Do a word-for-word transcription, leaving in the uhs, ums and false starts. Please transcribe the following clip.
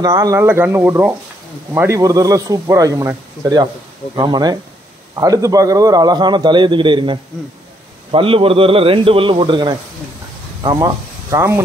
நாலு நாளில் கண்ணு ஓட்டுறோம். மடி பொறுத்தவரையில் சூப்பராக இருக்கும்ண்ணே. சரியா? ஆமாண்ணே. அடுத்து பார்க்குறது ஒரு அழகான தலையத்து கிடையாதுண்ணே. பல்லு பொறுத்தவரையில் ரெண்டு பல்லு போட்டிருக்கண்ணே. ஆமாம், காம்பு.